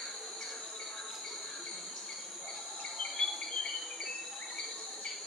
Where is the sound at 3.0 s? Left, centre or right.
Centre.